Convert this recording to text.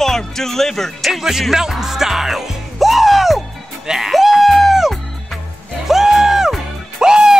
Farm delivered to you. English Mountain style. Woo! Yeah. Woo! Woo! Woo!